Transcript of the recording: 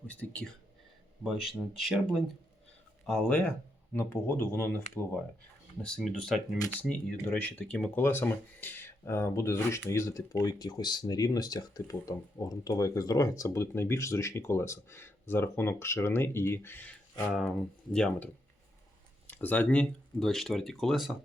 Ось таких, бачите, надщерблень, але на погоду воно не впливає. Вони самі достатньо міцні і, до речі, такими колесами буде зручно їздити по якихось нерівностях, типу там ґрунтової якоїсь дороги. Це будуть найбільш зручні колеса за рахунок ширини і діаметру. Задні 24 колеса.